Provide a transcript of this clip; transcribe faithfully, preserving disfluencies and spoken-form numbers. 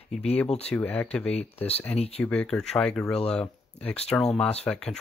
You'd be able to activate this Anycubic or Trigorilla external MOSFET control.